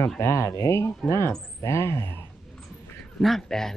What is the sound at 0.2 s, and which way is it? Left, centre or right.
Speech, left.